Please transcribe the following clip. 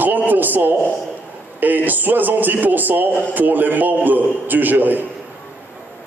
30% et 70% pour les membres du jury.